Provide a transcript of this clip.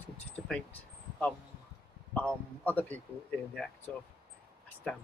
To paint other people in the act of stamp.